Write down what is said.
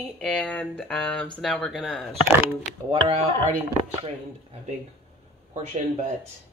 And so now we're gonna strain the water out. I already strained a big portion, but